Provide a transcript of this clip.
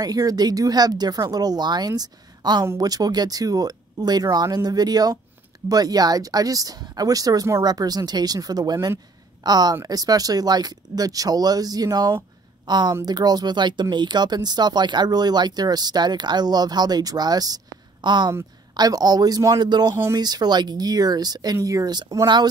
Right here, they do have different little lines, which we'll get to later on in the video. But yeah, I wish there was more representation for the women, especially like the cholas, you know, the girls with like the makeup and stuff. Like, I really like their aesthetic. I love how they dress. I've always wanted little homies for like years and years. When I was